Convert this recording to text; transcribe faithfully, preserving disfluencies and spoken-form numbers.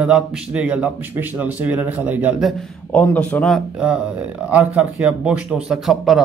altmış liraya geldi. altmış beş liralı seviyelere kadar geldi. Ondan sonra arka arkaya boş da olsa kaplar.